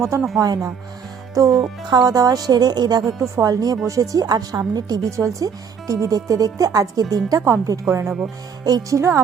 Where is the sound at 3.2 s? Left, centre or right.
Right.